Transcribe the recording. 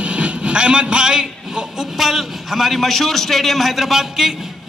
अहमद भाई को उप्पल, हमारी मशहूर स्टेडियम हैदराबाद की।